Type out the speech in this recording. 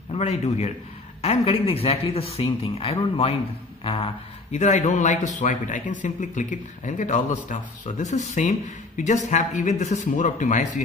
And what I do here, I am getting exactly the same thing. I don't mind. Either I don't like to swipe it, I can simply click it and get all the stuff. So this is same. You just have, even this is more optimized. You